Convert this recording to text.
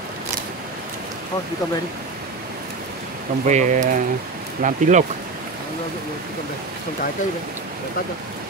Thôi đi cầm về đi. Cầm về làm tí lộc. Cầm về, cầm cái cây về để tách ra.